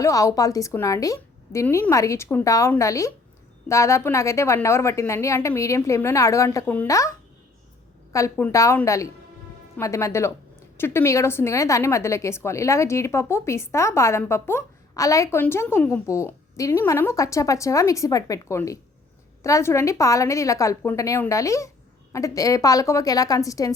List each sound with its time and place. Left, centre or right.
0.0 s a woman's voice: centre